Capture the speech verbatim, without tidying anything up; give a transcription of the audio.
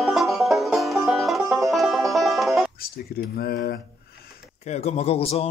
Stick it in there. Okay, I've got my goggles on.